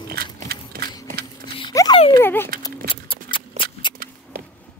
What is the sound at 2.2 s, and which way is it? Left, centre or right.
Dog, left.